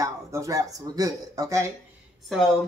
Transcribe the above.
Those wraps were good, okay? So